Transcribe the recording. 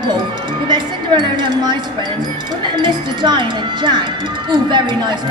Wolf with their Cinderella and her mice friends. We met Mr. Giant and Jack, all very nice.